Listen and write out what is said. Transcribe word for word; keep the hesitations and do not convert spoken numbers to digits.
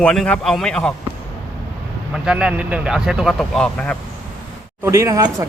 หัวหนึ่งครับเอาไม่ออก มันจะแน่นนิดนึงเดี๋ยวเอาใช้ตัวกระตุกออกนะครับ ตัวนี้นะครับสัง